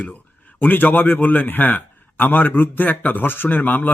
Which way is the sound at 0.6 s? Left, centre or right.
Left.